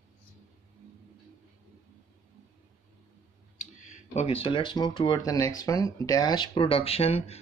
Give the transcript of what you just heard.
Okay, so let's move toward the next one. Dash production.